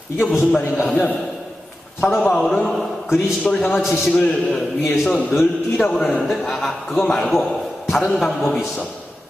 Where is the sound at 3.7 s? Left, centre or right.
Centre.